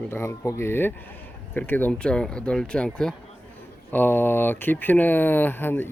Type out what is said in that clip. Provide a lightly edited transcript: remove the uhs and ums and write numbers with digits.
강폭이 그렇게 넓지 않고요. 깊이는 한